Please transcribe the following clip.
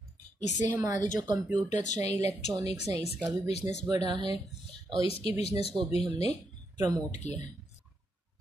इससे हमारे जो कंप्यूटर्स हैं, इलेक्ट्रॉनिक्स हैं, इसका भी बिजनेस बढ़ा है और इसके बिजनेस को भी हमने प्रमोट किया है।